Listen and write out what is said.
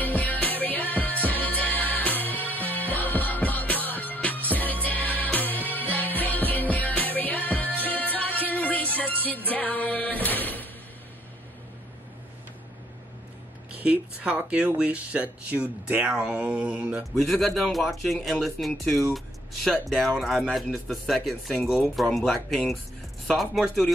Keep talking, we shut you down. We just got done watching and listening to Shut Down. I imagine it's the second single from Blackpink's sophomore studio